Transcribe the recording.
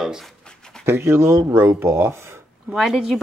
Take your little rope off. Why did you